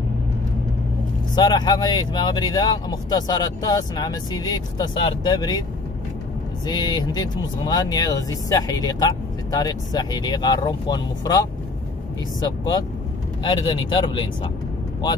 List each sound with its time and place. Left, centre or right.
1.3 s speech: centre
6.6 s speech: centre